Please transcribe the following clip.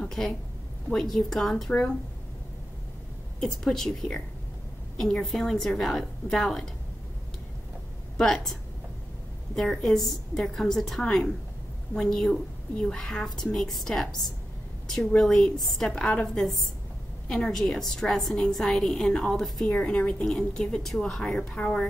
Okay? What you've gone through, it's put you here, and your feelings are valid. But there comes a time when you have to make steps to really step out of this energy of stress and anxiety and all the fear and everything and give it to a higher power.